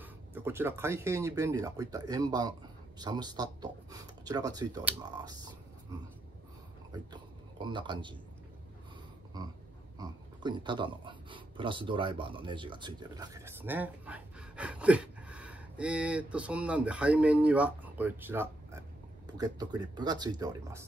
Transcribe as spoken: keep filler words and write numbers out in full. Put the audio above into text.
でこちら開閉に便利なこういった円盤サムスタット、こちらがついております。うん、はいと、こんな感じ。うんうん、特にただのプラスドライバーのネジがついてるだけですね。はい、で、えーとそんなんで背面にはこちらポケットクリップがついております。